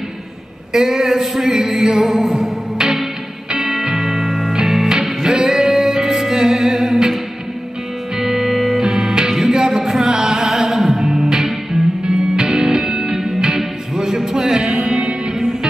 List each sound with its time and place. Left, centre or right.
0.7 s speech: centre
1.6 s music: right
8.2 s music: centre